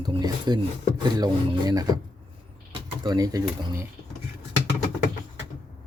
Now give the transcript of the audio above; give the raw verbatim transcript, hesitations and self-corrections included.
ตรงนี้ขึ้นขึ้นลงตรงนี้นะครับ ตัวนี้จะอยู่ตรงนี้